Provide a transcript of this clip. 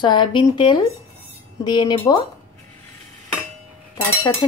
Soybean তেল দিয়ে নেব, তার সাথে।